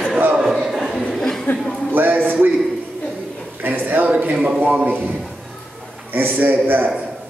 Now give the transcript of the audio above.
Last week, and this elder came up on me and said that.